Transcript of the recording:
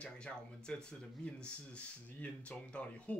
讲一下我们这次的面试实验中到底获。